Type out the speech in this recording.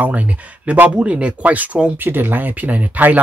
င်းနိုင်တယ်။ Liverpool အနေနဲ့ quite strong ဖြစ်တဲ့ line ဖြစ်နိုင်တယ်။ Tyler